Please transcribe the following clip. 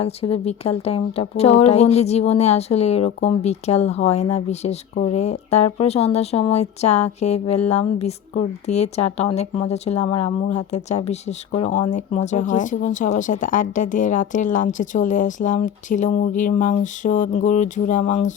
লাগছিল বিকাল টাইমটা। শহরবন্দি জীবনে আসলে এরকম বিকাল হয় না বিশেষ করে। তারপরে সন্ধ্যার সময় চা খেয়ে ফেললাম বিস্কুট দিয়ে। চাটা অনেক মজা ছিল, আমার আম্মুর হাতের চা বিশেষ করে অনেক মজা হয়। কিছুক্ষণ সবার সাথে আড্ডা দিয়ে রাতের লাঞ্চে চলে আসলাম। ছিল মুরগির মাংস, গরুর ঝুরা মাংস।